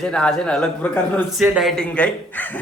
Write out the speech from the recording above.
છે ને, આ છે ને અલગ પ્રકારનું જ છે ડાયટિંગ કઈ.